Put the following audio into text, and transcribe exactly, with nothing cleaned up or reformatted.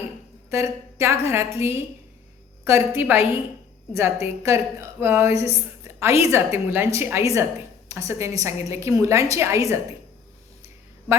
तर त्या घरातली करती बाई जाते, कर आई जाते, मुलांची आई जाते, असं त्यांनी सांगितलं की मुलांची आई जाते.